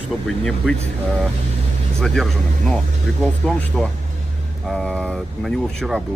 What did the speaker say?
Чтобы не быть задержанным. Но прикол в том, что на него вчера был